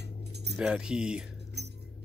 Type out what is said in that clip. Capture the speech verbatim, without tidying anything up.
that he